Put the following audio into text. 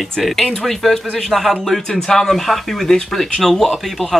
In 21st position, I had Luton Town. I'm happy with this prediction. A lot of people had